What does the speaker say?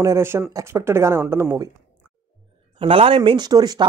Remuneration ఎక్స్పెక్టెడ్గానే ఉంటుంది movie. And అలానే main story start.